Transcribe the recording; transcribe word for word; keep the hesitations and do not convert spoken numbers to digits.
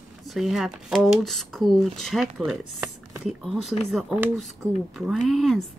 So you have old school checklists. The also these are old school brands.